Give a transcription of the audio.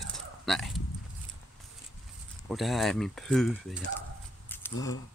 Nej. Och där är min puh igen.